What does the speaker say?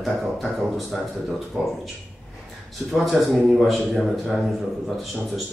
Taką dostałem wtedy odpowiedź. Sytuacja zmieniła się diametralnie w roku 2014.